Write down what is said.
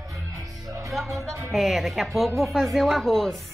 É, daqui a pouco vou fazer o arroz.